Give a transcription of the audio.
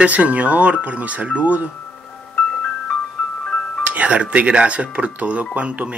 Señor, por mi salud y a darte gracias por todo cuanto me